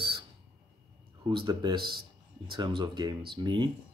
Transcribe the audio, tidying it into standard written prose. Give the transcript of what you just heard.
Who's the best in terms of games? Me?